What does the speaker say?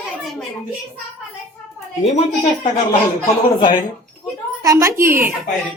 मी म्हणतो चेष्टा करायला लागलो, खोलवरच आहे. थांबा की. पायरी.